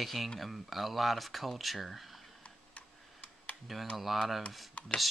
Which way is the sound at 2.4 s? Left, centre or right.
Left.